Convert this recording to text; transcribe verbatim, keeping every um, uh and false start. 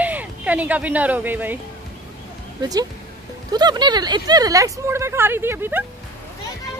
कनिका भी नर हो गई भाई। रुचि तू तो अपने इतने रिलैक्स मूड में खा रही थी अभी तक।